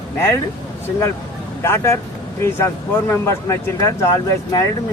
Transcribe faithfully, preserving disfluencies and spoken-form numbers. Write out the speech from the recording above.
Married, single daughter, three sons, four members my children, always married.